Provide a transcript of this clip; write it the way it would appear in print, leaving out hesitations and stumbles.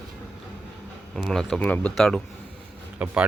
હમણાં તમને બતાડું.